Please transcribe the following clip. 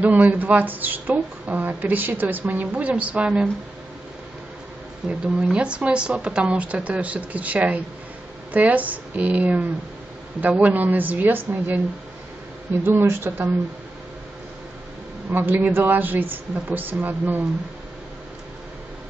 Думаю, их 20 штук. Пересчитывать мы не будем с вами. Я думаю, нет смысла, потому что это все-таки чай ТЭС, и довольно он известный. Я не думаю, что там могли не доложить, допустим, одну.